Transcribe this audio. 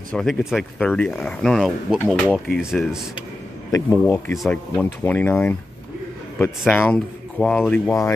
So I think it's like 30. I don't know what Milwaukee's is. I think Milwaukee's like 129. But sound quality wise,